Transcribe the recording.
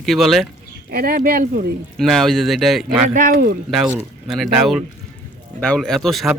কি বলে? এটা বেলপুরি। না, ওই যে যেটা এটা ডাউল। ডাউল, মানে ডাউল, ডাউল এত স্বাদ।